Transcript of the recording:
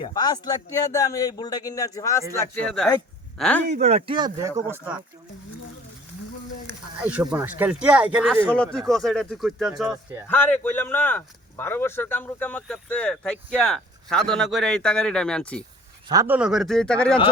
5 লাখ টাকা দা আমি এই বুলটা কিনে আনছি, 5 লাখ টাকা দা। হ্যাঁ। এই বেড়া টিয়া দেখ অবস্থা। এই সব বানাস খেল টিয়া খেলি। আসলে তুই কস এটা তুই কইতে আনছ? আরে কইলাম না, 12 বছর কামরূপ কামাখ্যাতে থাইকা সাধনা করে এই তাগারিটা আমি আনছি। সাধনা করে তুই এই টাকারি আনছ?